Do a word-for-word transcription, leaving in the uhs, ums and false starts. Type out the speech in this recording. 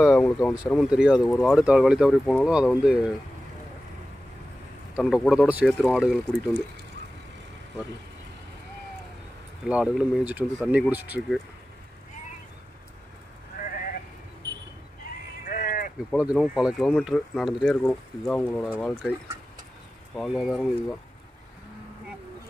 அவங்களுக்கு அந்த சிரமம் தெரியாது. ஒரு ஆடு த வழி தவறி போனாலும் அதை வந்து தன்னோட கூட்டத்தோடு சேர்த்துரும் ஆடுகளை கூட்டிகிட்டு வந்து. பாருங்க, எல்லா ஆடுகளும் மேய்ஞ்சிட்டு வந்து தண்ணி குடிச்சிட்ருக்கு. இது போல் தினமும் பல கிலோமீட்ரு நடந்துகிட்டே இருக்கணும். இதுதான் அவங்களோட வாழ்க்கை, வாழ்வாதாரம் இதுதான்.